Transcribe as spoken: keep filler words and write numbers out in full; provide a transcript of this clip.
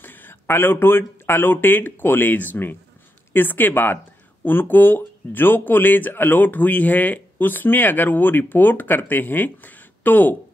Allotted allotted college में। इसके बाद उनको जो कॉलेज अलॉट हुई है उसमें अगर वो रिपोर्ट करते हैं तो।